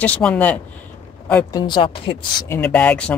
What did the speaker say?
Just one that opens up, it's in a bag somewhere.